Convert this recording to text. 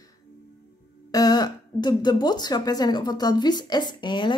De boodschap is eigenlijk, of het advies is eigenlijk,